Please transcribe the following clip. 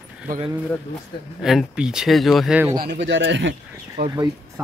बगल में मेरा दोस्त है। एंड पीछे जो है वो गाने बजा रहा है। और भाई।